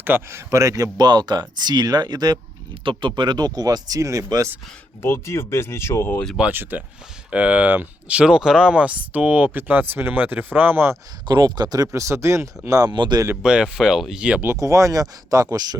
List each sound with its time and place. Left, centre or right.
0.0 s a man's voice: right
0.3 s speech: right
0.9 s speech: right
5.0 s speech: left
6.5 s speech: right
11.3 s speech: right
11.9 s speech: right
12.8 s speech: right
13.3 s speech: centre
14.4 s speech: right